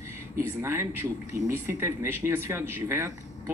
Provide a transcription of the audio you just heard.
И знаем, че оптимистите в днешния свят живеят.